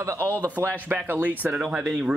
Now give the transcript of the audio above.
All the flashback Elites that I don't have any room.